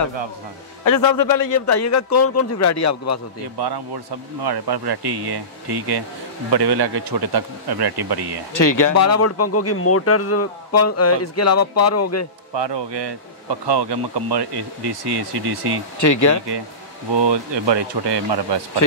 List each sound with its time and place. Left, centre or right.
0.8 s speech: left
3.5 s speech: right
8.5 s speech: left
12.5 s speech: right
16.0 s speech: left
17.1 s speech: right
18.8 s speech: left